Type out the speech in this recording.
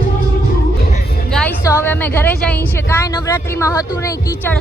Guys, તો હવે અમે ઘરે જઈએ છીએ. કાંઈ નવરાત્રીમાં હતું નહીં, કીચડ.